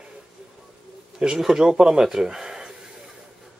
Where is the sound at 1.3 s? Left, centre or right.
Centre.